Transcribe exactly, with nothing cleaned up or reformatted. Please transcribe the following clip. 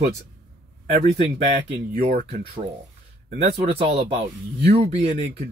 Puts everything back in your control. And that's what it's all about. You being in control.